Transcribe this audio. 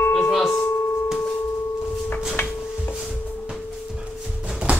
お願いします。